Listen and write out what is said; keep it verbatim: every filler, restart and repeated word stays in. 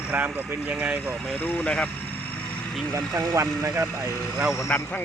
ครามก็เป็นยังไงก็ไม่รู้นะครับ ยิงกันทั้งวันนะครับ ไอเราก็ดำทั้ง